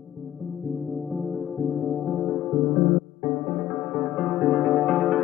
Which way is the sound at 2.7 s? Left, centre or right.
Left.